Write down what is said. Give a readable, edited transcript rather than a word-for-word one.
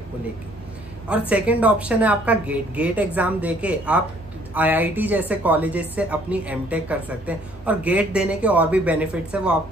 को लेके। और सेकंड ऑप्शन है आपका gate. Gate exam देके आप IIT जैसे कॉलेजेस से अपनी MTech कर सकते हैं। और गेट देने के और भी बेनिफिट्स है, वो।